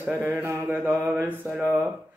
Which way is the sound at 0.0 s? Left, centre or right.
Right.